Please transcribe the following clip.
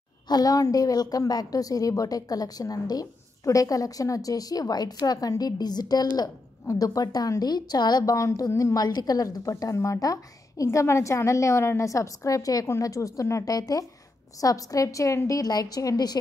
Hello అండి, welcome back to Siri Boutique collection అండి. Today collection వచ్చేసి వైట్ ఫ్రాక్ అండి, డిజిటల్ దుపట్టా అండి. చాలా బాగుంటుంది, మల్టీ కలర్ దుపట్టా అనమాట. ఇంకా మన ఛానల్ని ఎవరైనా సబ్స్క్రైబ్ చేయకుండా చూస్తున్నట్టయితే సబ్స్క్రైబ్ చేయండి, లైక్ చేయండి.